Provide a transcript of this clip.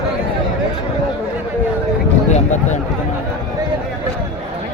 188 ಜನ.